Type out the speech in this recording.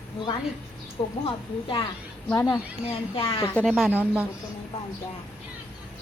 มื้อวานนี่ตกบ่ฮอดภูจ้า ว่าน่ะ แม่นจ้า ตกแต่ในบ้านนอนบ่ ตกแต่ในบ้านจ้า